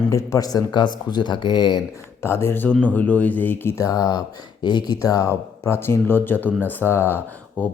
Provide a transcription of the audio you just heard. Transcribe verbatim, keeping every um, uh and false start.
Hundred percent কাজ খুঁজে থাকেন, তাদের জন্য হইল এই যে এই কিতাব, এই কিতাব প্রাচীন লজ্জাতুন্নেসা ও।